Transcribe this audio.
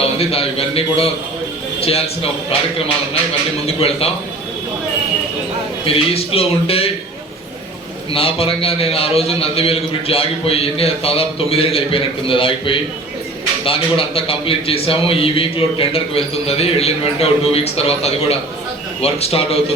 ఉంది. ఇవన్నీ కూడా చేయాల్సిన ఒక కార్యక్రమాలు ఉన్నాయి. ఇవన్నీ ముందుకు వెళ్తాం. మీరు ఈస్ట్లో ఉంటే నా పరంగా నేను ఆ రోజు నందివెలుగు బ్రిడ్జ్ ఆగిపోయి ఎన్ని దాదాపు 9 ఏళ్ళు అయిపోయినట్టుంది అది ఆగిపోయి, దాన్ని కూడా అంతా కంప్లీట్ చేసాము. ఈ వీక్లో టెండర్కి వెళ్తుంది. అది వెళ్ళిన వెంటనే ఒక 2 వీక్స్ తర్వాత అది కూడా వర్క్ స్టార్ట్ అవుతుంది.